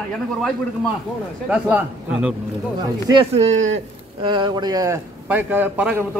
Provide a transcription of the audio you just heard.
எனக்கு ஒரு வாய்ப்பு இருக்குமா பேசலாம்? சிஎஸ் உடைய பராக்கிரமத்தில்.